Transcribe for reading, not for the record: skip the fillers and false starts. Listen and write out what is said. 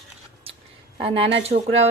આ નાના છોકરાઓ.